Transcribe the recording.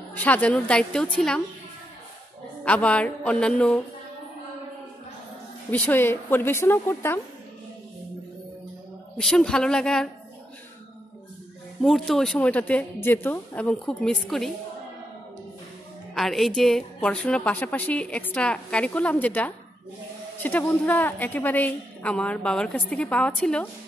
সাজানোর দায়িত্বেও ছিলাম, আবার অন্যান্য বিষয়ে পরিবেশনাও করতাম। ভীষণ ভালো লাগার মুহূর্ত ওই সময়টাতে যেত এবং খুব মিস করি। আর এই যে পড়াশোনার পাশাপাশি এক্সট্রা কারিকুলাম যেটা, সেটা বন্ধুরা একেবারেই আমার বাবার কাছ থেকে পাওয়া ছিল।